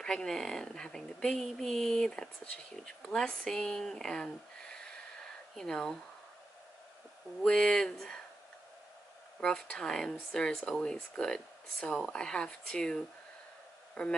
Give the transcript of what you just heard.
Pregnant and having the baby. That's such a huge blessing. And, you know, with rough times, there is always good. So I have to remember.